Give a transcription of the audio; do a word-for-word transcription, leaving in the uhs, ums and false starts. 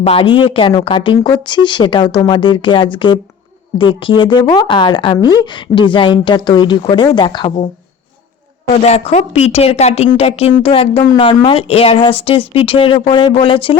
বাড়িয়ে কেন কাটিং করছি সেটাও তোমাদেরকে আজকে দেখিয়ে দেব, আর আমি ডিজাইনটা তৈরি করেও দেখাবো। তো দেখো, পিঠের কাটিংটা কিন্তু একদম normal air hostess পিঠের ওপরে বলেছিল।